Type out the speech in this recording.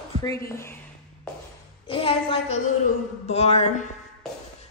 Pretty. It has like a little bar.